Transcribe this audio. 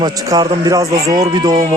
Çıkardım. Biraz da zor bir doğum.